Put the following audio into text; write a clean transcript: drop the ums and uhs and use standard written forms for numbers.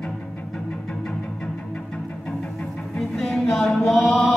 Everything I want.